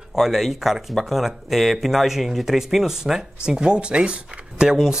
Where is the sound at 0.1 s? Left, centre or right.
Centre; by 4.6 s right.